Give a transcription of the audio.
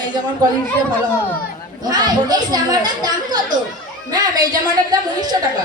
এই জামার কোয়ালিটিটা ভালো হবে। ভাই, এই জামাটার দাম কত? ম্যাম, এই জামাটার দাম 1900 টাকা।